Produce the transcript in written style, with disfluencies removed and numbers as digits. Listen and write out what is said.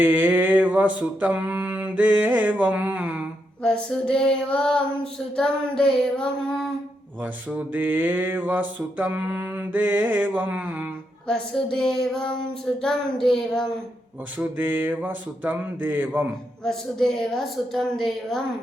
దేవసుతం దేవం. వసుదేవం సుతం దేవం. వసుదేవసుతం దేవం. వసుదేవం సుతం దేవం. వసుదేవసుతం దేవం. వసుదేవ సుతం దేవం.